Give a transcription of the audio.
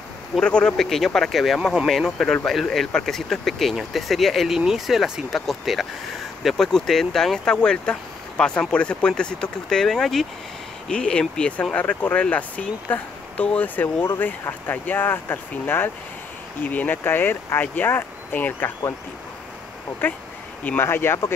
Un recorrido pequeño para que vean más o menos, pero el parquecito es pequeño. Este sería el inicio de la cinta costera. Después que ustedes dan esta vuelta, pasan por ese puentecito que ustedes ven allí y empiezan a recorrer la cinta, todo ese borde hasta allá, hasta el final, y viene a caer allá en el casco antiguo, ¿ok? Y más allá, porque